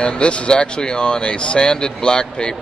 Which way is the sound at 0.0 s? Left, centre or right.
Left.